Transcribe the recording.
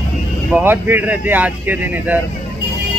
बहुत भीड़ रहती है आज के दिन इधर।